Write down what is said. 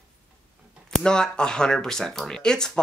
Not 100% for me. It's